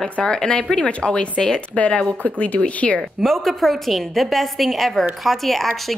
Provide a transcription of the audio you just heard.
Are, and I pretty much always say it, but I will quickly do it here. Mocha protein, the best thing ever. Katya actually